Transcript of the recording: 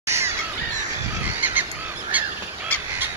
(no speech)